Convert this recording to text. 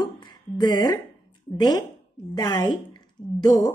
There, they, thy, though.